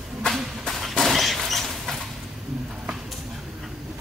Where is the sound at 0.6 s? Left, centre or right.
Centre.